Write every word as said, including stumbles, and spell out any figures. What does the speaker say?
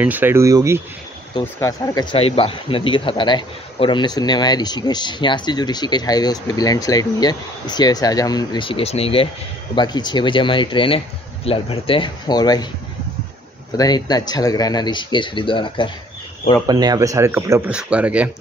Landslide हुई होगी तो उसका सारा कचरा ही नदी के साथ आ रहा है। और हमने सुनने में आया ऋषिकेश, यहाँ से जो ऋषिकेश हाईवे उस पर भी लैंडस्लाइड हुई है, इसकी वजह से आज हम ऋषिकेश नहीं गए। तो बाकी छः बजे हमारी ट्रेन है, फिलहाल भरते हैं। और भाई पता नहीं इतना अच्छा लग रहा है ना ऋषिकेश हरिद्वार आकर। और अपन ने यहाँ पे सारे कपड़े वपड़े सुखा रखे हैं।